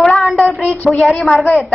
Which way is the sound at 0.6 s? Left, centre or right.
Left.